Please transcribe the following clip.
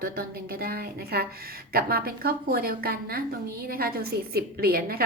ตัวตนกันก็ได้นะคะ กลับมาเป็นครอบครัวเดียวกันนะ ตรงนี้นะคะดูสิ10เหรียญนะคะ